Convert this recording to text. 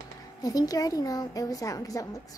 I think you already know it was that one because that one looks